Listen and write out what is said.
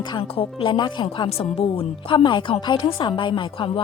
คางคก และนาคแห่งความสมบูรณ์ ความหมายของไพ่ทั้ง3ใบหมายความว่า